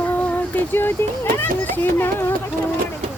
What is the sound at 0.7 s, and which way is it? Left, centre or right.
Speech, left.